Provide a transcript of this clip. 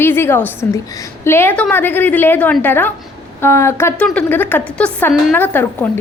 ఈజీగా వస్తుంది. లేదు మా దగ్గర ఇది లేదు అంటారా, కత్తి ఉంటుంది కదా, కత్తితో సన్నగా తరుక్కోండి.